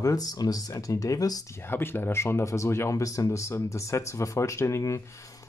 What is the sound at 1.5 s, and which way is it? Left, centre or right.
Speech, left.